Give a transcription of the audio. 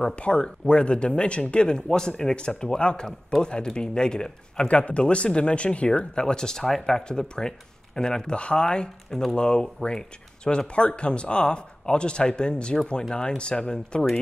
For a part where the dimension given wasn't an acceptable outcome. Both had to be negative. I've got the listed dimension here that lets us tie it back to the print, and then I've got the high and the low range. So as a part comes off, I'll just type in 0.973.